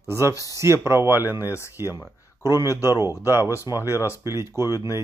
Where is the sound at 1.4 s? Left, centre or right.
Left.